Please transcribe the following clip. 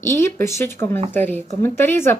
І пишіть коментарі. Коментарі.